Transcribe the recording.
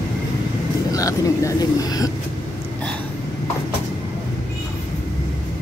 Tingnan natin yung ilalim.